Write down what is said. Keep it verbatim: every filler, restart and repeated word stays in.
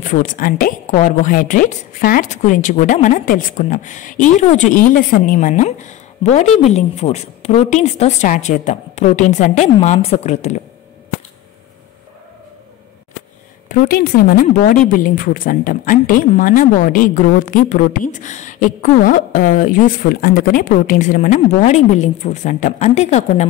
Foods అంటే carbohydrates, fats గురించి కూడా మనం తెలుసుకున్నాం. ఈరోజు ఈ లెసన్ని మనం body building foods ప్రోటీన్స్తో start చేద్దాం. ప్రోటీన్స్ అంటే మాంసకృతులు. ప్రోటీన్స్ని మనం body building foods అంటాం. అంటే మన బాడీ గ్రోత్కి ప్రోటీన్స్ ఎక్కువ యూస్ఫుల్. అందుకనే ప్రోటీన్స్ని మనం body building foods అంటాం. అంతేకాకుండా.